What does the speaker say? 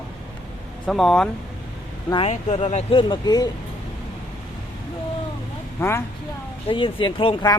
สมร ไหนเกิดอะไรขึ้นเมื่อกี้ ฮะ ได้ยินเสียงโครมคราม